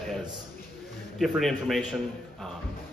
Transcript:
Has different information.